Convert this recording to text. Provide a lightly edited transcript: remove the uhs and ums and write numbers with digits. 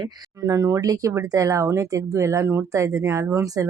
ನಾನು ನೋಡಲಿಕ್ಕೆ ಬಿಡ್ತಾ ಇಲ್ಲ, ಅವನೇ ತೆಗೆದು ಎಲ್ಲ ನೋಡ್ತಾ ಇದ್ದಾನೆ ಆಲ್ಬಮ್ಸ್ ಎಲ್ಲ.